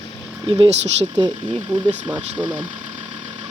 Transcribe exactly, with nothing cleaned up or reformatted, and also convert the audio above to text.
І висушити, і буде смачно нам.